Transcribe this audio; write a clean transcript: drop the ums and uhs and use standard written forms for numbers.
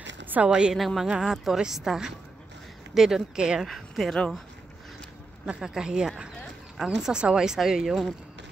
Sawayin ng mga turista. They don't care. Pero nakakahiya. Ang sasaway sa'yo yung